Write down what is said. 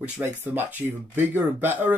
which makes the match even bigger and better.